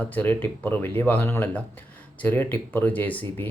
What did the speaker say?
ചെറിയ ടിപ്പർ, വലിയ വാഹനങ്ങളല്ല, ചെറിയ ടിപ്പർ, JCB.